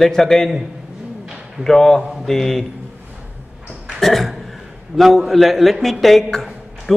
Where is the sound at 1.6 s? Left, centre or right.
Centre.